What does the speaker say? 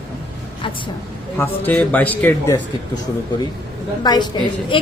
আচ্ছা, ফার্স্টে 22 ক্যারেট দিয়ে আজকে একটু শুরু করি। 22 ক্যারেট।